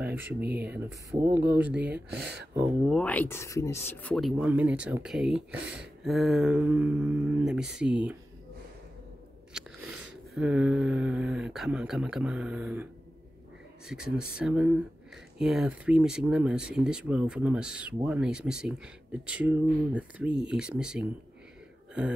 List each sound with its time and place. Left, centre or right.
0.0 s a sound: centre
0.4 s speech: centre
2.0 s speech: right
2.9 s speech: centre
10.3 s speech: centre
13.8 s speech: centre